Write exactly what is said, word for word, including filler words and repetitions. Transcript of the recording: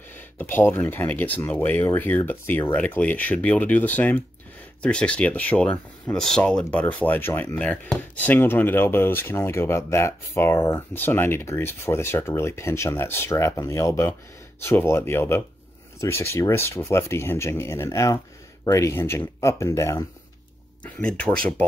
The pauldron kind of gets in the way over here, but theoretically it should be able to do the same. three sixty at the shoulder, with a solid butterfly joint in there. Single jointed elbows can only go about that far, so ninety degrees before they start to really pinch on that strap on the elbow. Swivel at the elbow. three sixty wrist with lefty hinging in and out, righty hinging up and down. Mid-torso ball.